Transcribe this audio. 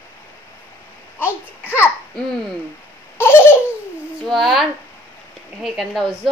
Eight cup. Chuan hei kan lo.